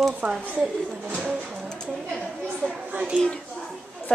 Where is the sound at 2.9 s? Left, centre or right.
Right.